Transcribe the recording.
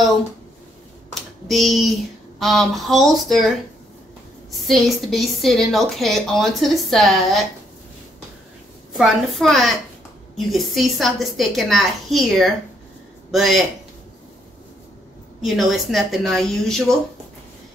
So the holster seems to be sitting okay onto the side. From the front, you can see something sticking out here, but you know, it's nothing unusual.